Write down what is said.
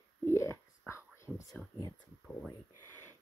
Yes. Oh, him so handsome boy.